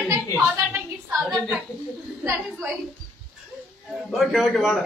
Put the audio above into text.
Father tongue, it's other tongue. That is why. Okay, ಮಾಡ.